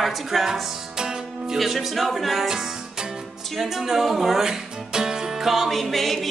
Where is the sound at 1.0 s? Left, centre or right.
Centre.